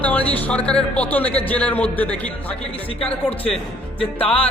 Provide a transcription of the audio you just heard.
ব্যানার্জি সরকারের পতন একে জেলের মধ্যে দেখি থাকি স্বীকার করছে যে তার।